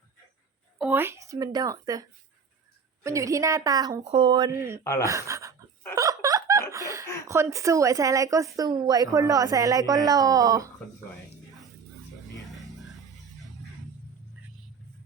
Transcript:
โอ้ยมันดอกเตอ มันอยู่ที่หน้าตาของคน อ๋อเหรอ คนสวยใส่อะไรก็สวย คนหล่อใส่อะไรก็หล่อ คนสวย สวยเนี่ย